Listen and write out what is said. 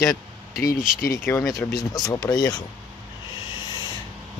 Я 3 или 4 километра без масла проехал.